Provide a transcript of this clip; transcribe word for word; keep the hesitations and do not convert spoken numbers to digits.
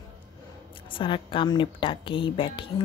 सारा काम निपटा के ही बैठी हूँ।